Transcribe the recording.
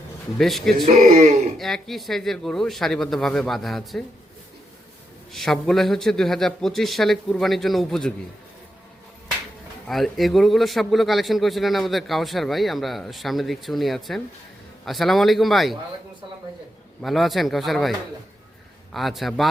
বেশ কিছু একই সাইজের গরু সারিবদ্ধভাবে বাঁধা আছে। সবগুলোই হচ্ছে 2025 সালে কুরবানির জন্য উপযোগী। আর এই গরুগুলো সবগুলো কালেকশন করেছিলেন আমাদের কাউসার ভাই। আমরা সামনে দেখছি উনি আছেন। আসসালামু আলাইকুম ভাই। ওয়ালাইকুম সালাম ভাইজান। ভালো আছেন কাউসার ভাই? আচ্ছা।